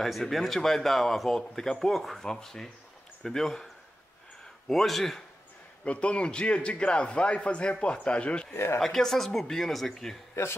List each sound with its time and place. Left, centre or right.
0.0 s a man's voice: centre
5.9 s a man's voice: centre
8.7 s speech: centre
10.4 s a man's voice: left